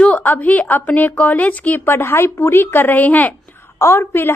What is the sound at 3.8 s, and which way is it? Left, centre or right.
Speech, left.